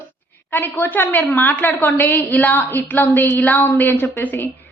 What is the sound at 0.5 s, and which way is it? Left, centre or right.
A woman's voice, left.